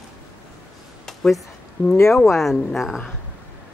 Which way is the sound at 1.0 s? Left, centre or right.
Centre.